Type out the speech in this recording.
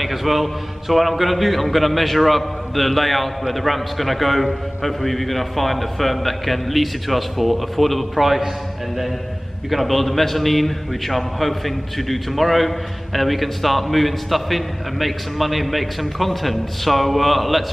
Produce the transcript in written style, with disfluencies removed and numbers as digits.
As well. So what I'm gonna do, I'm gonna measure up the layout where the ramp's gonna go. Hopefully we're gonna find a firm that can lease it to us for affordable price, and then we're gonna build a mezzanine, which I'm hoping to do tomorrow, and then we can start moving stuff in and make some money and make some content. So let's